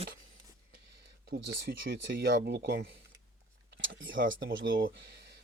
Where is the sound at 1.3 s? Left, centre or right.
Right.